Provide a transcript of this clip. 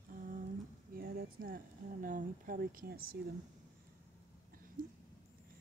Yeah, that's not, I don't know, you probably can't see them.